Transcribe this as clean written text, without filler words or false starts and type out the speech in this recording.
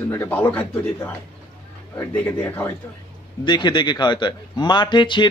জন্য এটা ভালো খাদ্য দিতে হয়, দেখে দেখে খাওয়াইতে হয়। দেখে দেখে খাওয়াইতে হয়। মাঠে ছেড়ে।